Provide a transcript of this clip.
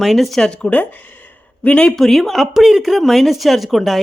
Minus charge கூட வினை புரியும். அப்படி இருக்கிற மைனஸ் சார்ஜ் கொண்ட.